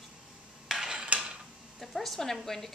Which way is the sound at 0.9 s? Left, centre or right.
Right.